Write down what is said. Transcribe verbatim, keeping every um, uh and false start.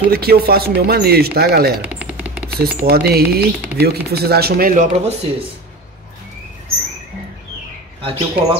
Que eu faço o meu manejo, tá, galera? Vocês podem aí ver o que vocês acham melhor pra vocês. Aqui eu coloco